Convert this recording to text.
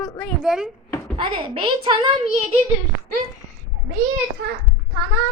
Mutlu edin. Hadi bey tanam 7 düştü. Bey tanam.